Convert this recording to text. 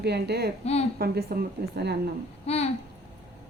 అంటే పంపిస్తాం పంపిస్తాను అన్నాం.